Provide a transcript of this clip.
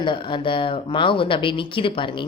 அந்த மாவு வந்து அப்படியே நிற்கிது பாருங்கள்.